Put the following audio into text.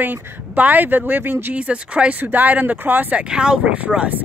By the living Jesus Christ who died on the cross at Calvary for us.